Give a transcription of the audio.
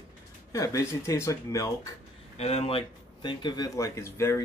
Yeah, it basically tastes like milk, and then like think of it like it's very